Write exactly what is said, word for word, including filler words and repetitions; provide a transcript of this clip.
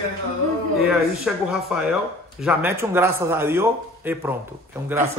E aí chega o Rafael, já mete um graças a Deus e pronto. É um graças.